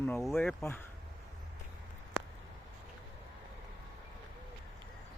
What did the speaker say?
Липа.